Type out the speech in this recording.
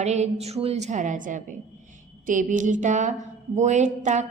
ঝুল ঝাড়া যাবে। টেবিলটা বইয়ের তাক।